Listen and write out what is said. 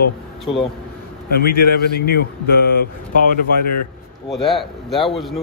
Too low. And we did everything new. The power divider. Well, that was new.